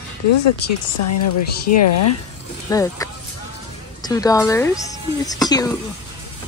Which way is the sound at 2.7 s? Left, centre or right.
Centre.